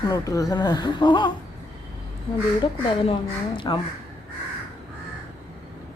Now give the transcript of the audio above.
விட்டுறது தானே. அப்படி விடக்கூடாதுன்னு வாங்க. ஆமாம்.